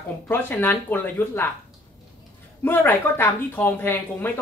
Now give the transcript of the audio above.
คม เพราะฉะนั้นกลยุทธ์หลัก เมื่อไหร่ก็ตามที่ทองแพงคงไม่ต้อง